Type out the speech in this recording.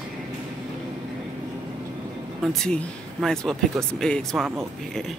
Auntie, might as well pick up some eggs while I'm over here.